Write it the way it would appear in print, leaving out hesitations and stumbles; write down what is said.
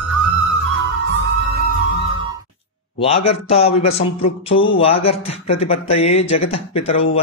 వాగర్తావివ సంపృక్తౌ వాగర్త ప్రతిపత్తయే జగతః పితరౌ.